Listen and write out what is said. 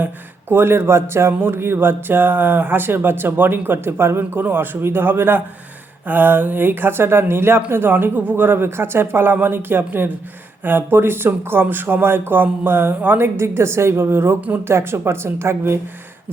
কোয়েলের বাচ্চা, মুরগির বাচ্চা, হাঁসের বাচ্চা বোর্ডিং করতে পারবেন, কোনো অসুবিধা হবে না। এই খাঁচাটা নিলে আপনাদের অনেক উপকার হবে। খাঁচায় পালা মানে কি আপনার পরিশ্রম কম, সময় কম, অনেক দিক দিয়ে সেইভাবে রোগমুক্ত 100% থাকবে।